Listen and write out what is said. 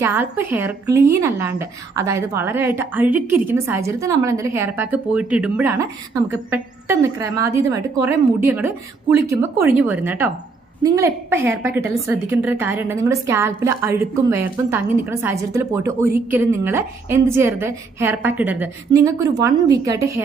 Scalp hair clean അല്ലാണ്ട്, അതായത് വളരെയായിട്ട് അഴുക്കിരിക്കുന്ന സാഹചര്യത്തിൽ നമ്മൾ എന്തെങ്കിലും ഹെയർ പാക്ക് പോയിട്ട് ഇടുമ്പോഴാണ് നമുക്ക് പെട്ടെന്ന് ക്രമാതീതമായിട്ട് കുറേ മുടി അങ്ങോട്ട് കുളിക്കുമ്പോൾ കൊഴിഞ്ഞു പോരുന്നത് കേട്ടോ. നിങ്ങൾ എപ്പോൾ ഹെയർ പാക്ക് ഇട്ടാലും ശ്രദ്ധിക്കേണ്ട ഒരു കാര്യമുണ്ട്. നിങ്ങളുടെ സ്കാൽപ്പിൽ അഴുക്കും വേർപ്പും തങ്ങി നിൽക്കുന്ന സാഹചര്യത്തിൽ പോയിട്ട് ഒരിക്കലും നിങ്ങൾ എന്ത് ചെയ്യരുത്, ഹെയർ പാക്ക് ഇടരുത്. നിങ്ങൾക്കൊരു 1 വീക്കായിട്ട് ഹെയർ